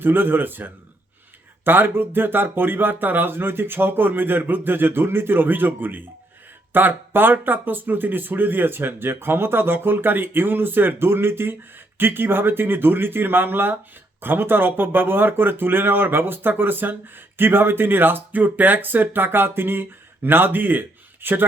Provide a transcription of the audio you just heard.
তুলে ধরেছেন, তার বিরুদ্ধে, তার পরিবার, তার রাজনৈতিক সহকর্মীদের বিরুদ্ধে যে দুর্নীতির অভিযোগগুলি, তার পাল্টা প্রশ্ন তিনি ছুড়ে দিয়েছেন যে ক্ষমতা দখলকারী ইউনূসের দুর্নীতি কিভাবে তিনি দুর্নীতির মামলা ক্ষমতার অপব্যবহার করে তুলে নেওয়ার ব্যবস্থা করেছেন, কিভাবে তিনি রাষ্ট্রীয় ট্যাক্সের টাকা তিনি না দিয়ে সেটা।